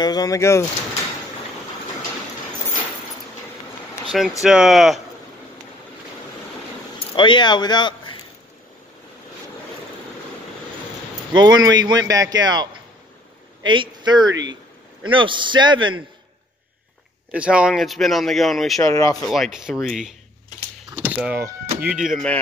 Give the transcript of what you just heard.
It was on the go since, oh yeah, without, well, when we went back out, 8:30, or no, 7 is how long it's been on the go, and we shut it off at like 3. So you do the math.